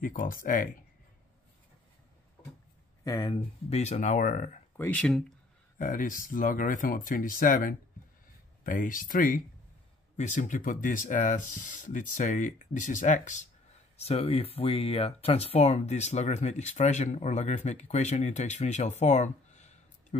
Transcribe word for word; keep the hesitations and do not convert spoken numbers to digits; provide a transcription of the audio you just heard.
equals a. And based on our equation, that is logarithm of twenty-seven base three, we simply put this as, let's say this is x. So if we uh, transform this logarithmic expression or logarithmic equation into exponential form, we